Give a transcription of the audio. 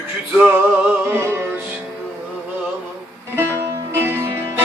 Yükü taşıyamam.